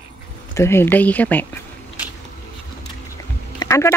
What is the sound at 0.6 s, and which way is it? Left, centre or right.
Speech, centre.